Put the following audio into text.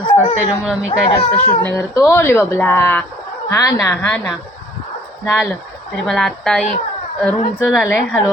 असतात, त्याच्यामुळं मी काय जास्त शूट नाही करत. ओले बबला, हा ना, हा ना, झालं तरी मला आत्ता एक रूमचं झालं आहे. हॅलो.